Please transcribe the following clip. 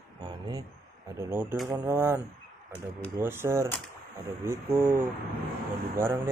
Nah, ini ada loader kawan-kawan, ada bulldozer, ada beko, mau barang.